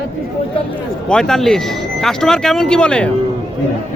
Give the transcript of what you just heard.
45। Customer কেমন কি বলে?